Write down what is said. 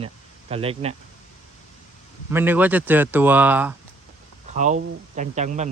เนี่ยกับเล็กเนี่ย ไม่นึกว่าจะเจอตัว เขาจังๆแบบ